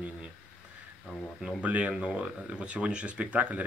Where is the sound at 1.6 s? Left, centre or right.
Right.